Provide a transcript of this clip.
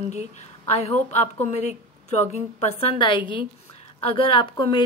I hope आपको मेरी vlogging पसंद आएगी। अगर आपको मेरी